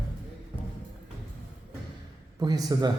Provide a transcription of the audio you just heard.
Bu hissədə.